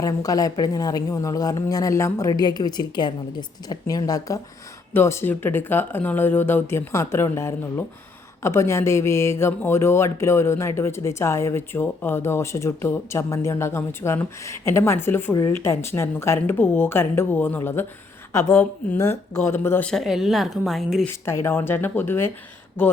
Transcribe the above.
6:45 ഞാൻ ഇറങ്ങി വന്നുള്ളൂ. കാരണം ഞാനെല്ലാം റെഡിയാക്കി വെച്ചിരിക്കുകയായിരുന്നുള്ളൂ. ജസ്റ്റ് ചട്നി ഉണ്ടാക്കുക, ദോശ ചുട്ടെടുക്കുക എന്നുള്ളൊരു ദൗത്യം മാത്രമേ ഉണ്ടായിരുന്നുള്ളൂ. അപ്പോൾ ഞാൻ വേഗം ഓരോ അടുപ്പിൽ ഓരോന്നായിട്ട് വെച്ചത് ചായ വെച്ചു, ദോശ ചുട്ടു, ചമ്മന്തി ഉണ്ടാക്കാൻ വെച്ചു. കാരണം എന്റെ മനസ്സിൽ ഫുൾ ടെൻഷനായിരുന്നു, കറണ്ട് പോവോ കറണ്ട് പോവോ എന്നുള്ളത്. അപ്പോൾ ഇന്ന് ഗോതമ്പ് ദോശ എല്ലാവർക്കും ഭയങ്കര ഇഷ്ടമായി. ഡോൺ ചേട്ടന് പൊതുവേ